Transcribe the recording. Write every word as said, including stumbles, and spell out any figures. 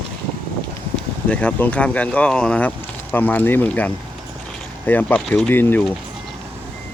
นะครับ ตรงข้ามกันก็นะครับ ประมาณนี้เหมือนกัน พยายามปรับผิวดินอยู่